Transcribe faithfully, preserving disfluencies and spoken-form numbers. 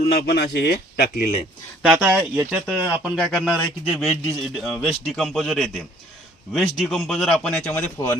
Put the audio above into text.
आपण असे हे टाकलेले आहे. तर आता याच्यात आपण काय करणार आहे की जे waste D waste decomposer येते, वेस्ट डिकम्पोजर आपण याच्यामध्ये फवारणी.